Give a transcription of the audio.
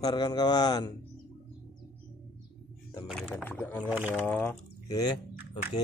Kawan-kawan. Kita mandikan juga kawan-kawan ya. Oke.